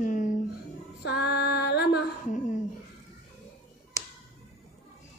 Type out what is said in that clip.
Salamah.